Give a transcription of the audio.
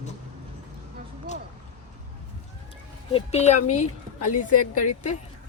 Happy, আমি, আলিজা এক গাড়িতে।